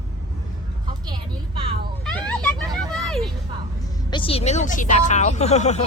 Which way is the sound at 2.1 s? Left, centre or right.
Centre.